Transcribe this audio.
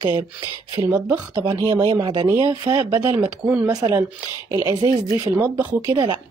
في المطبخ. طبعا هي مية معدنية، فبدل ما تكون مثلا الازايز دي في المطبخ وكده، لا.